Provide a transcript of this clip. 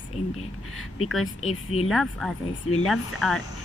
Indeed. Because if we love others, we love.